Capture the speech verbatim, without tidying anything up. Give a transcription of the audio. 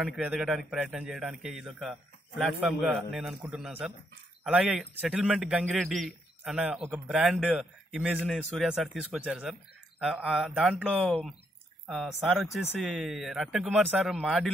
ఎదగడానికి ప్రయత్నం చేయడానికి ఇదొక ప్లాట్ఫామ్గా నేను అనుకుంటున్నాను సార్. అలాగే సెటిల్మెంట్ గంగిరెడ్డి అన్న ఒక బ్రాండ్ ఇమేజ్ని సూర్య సార్ తీసుకొచ్చారు సార్. దాంట్లో సార్ వచ్చేసి రత్న కుమార్ సార్ మాడి.